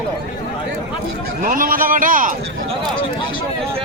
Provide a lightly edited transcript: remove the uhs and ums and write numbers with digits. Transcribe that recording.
নোনা মাথা কটা?